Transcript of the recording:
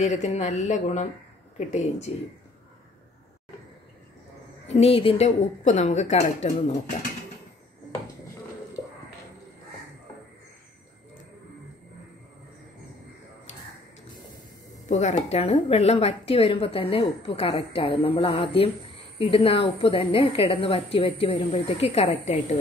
ശരീരത്തിന് നല്ല ഗുണം കിട്ടുകയും ചെയ്യും. ഇനി ഇതിന്റെ ഉപ്പ് നമുക്ക് കറക്റ്റൊന്ന് നോക്കാം. ഉപ്പ് കറക്റ്റാണ്. വെള്ളം വറ്റി വരുമ്പോൾ തന്നെ ഉപ്പ് കറക്റ്റാകും. നമ്മൾ ആദ്യം ഇടുന്ന ആ ഉപ്പ് തന്നെ കിടന്ന് വറ്റി വറ്റി വരുമ്പോഴത്തേക്ക് കറക്റ്റായിട്ട് വരും.